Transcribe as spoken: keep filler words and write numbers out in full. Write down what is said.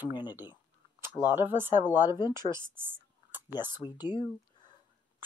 Community. A lot of us have a lot of interests. Yes, we do.